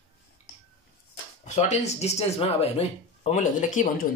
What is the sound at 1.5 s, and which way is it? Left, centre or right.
Speech, left.